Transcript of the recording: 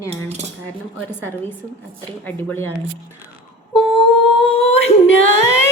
കാരണം ഓരോ സർവീസും അത്രയും അടിപൊളിയാണ്. ഓ.